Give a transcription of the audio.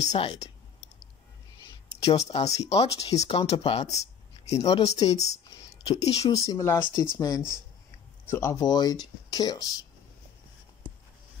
Just as he urged his counterparts in other states to issue similar statements to avoid chaos.